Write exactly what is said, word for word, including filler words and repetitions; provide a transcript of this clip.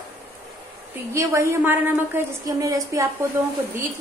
तो ये वही हमारा नमक है जिसकी हमने रेसिपी आपको लोगों को दी थी।